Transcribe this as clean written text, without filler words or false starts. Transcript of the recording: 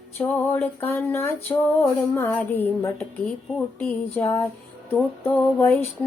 છોડ કાના છોડ, મારી મટકી ફૂટી જાય. તું તો વૈષ્ણવ.